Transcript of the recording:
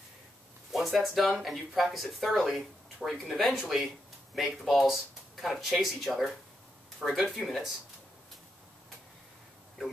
Once that's done and you've practiced it thoroughly to where you can eventually make the balls kind of chase each other for a good few minutes, you'll